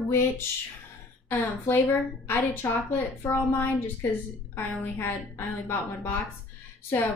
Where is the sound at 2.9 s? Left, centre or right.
Left.